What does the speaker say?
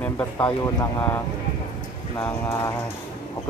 Member tayo ng.